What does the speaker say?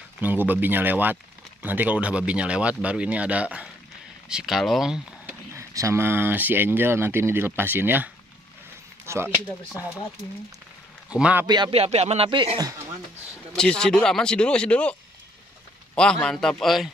Nunggu babinya lewat. Nanti kalau udah babinya lewat baru ini ada si Kalong sama si Angel, nanti ini dilepasin ya. Api sudah bersahabat ini. Kumaha api, api, api aman api. Aman. Si dulu aman, si dulu, si dulu. Wah, mantap euy.